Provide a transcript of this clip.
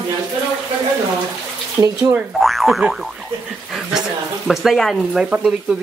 Yan, pero pag ano, Nature. Basta yan, may patubig-tubig.